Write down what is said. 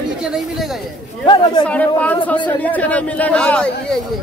नीचे नहीं मिलेगा ये। 550 से नीचे नहीं मिलेगा। ये।